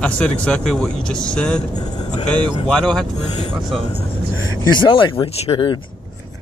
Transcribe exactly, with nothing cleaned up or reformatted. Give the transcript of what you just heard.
I said exactly what you just said. Okay, why do I have to repeat myself? You sound like Richard.